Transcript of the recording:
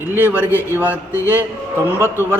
ಇಲ್ಲಿವರೆಗೆ ಇವತ್ತಿಗೆ 90 ವರ್ಷ.